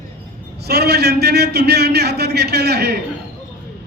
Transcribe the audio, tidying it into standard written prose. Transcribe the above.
सर्व जनतेने तुम्ही आम्ही हातात घेतलेले आहे.